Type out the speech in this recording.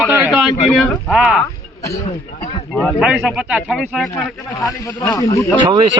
હા, 2650, 2601. 26.